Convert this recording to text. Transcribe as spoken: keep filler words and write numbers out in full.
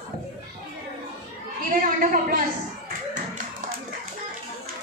Give a round of applause.